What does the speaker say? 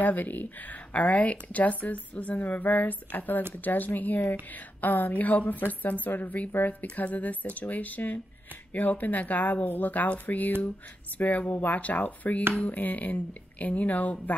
Longevity. All right, justice was in the reverse. I feel like the judgment here, you're hoping for some sort of rebirth because of this situation. You're hoping that God will look out for you, spirit will watch out for you, and you know,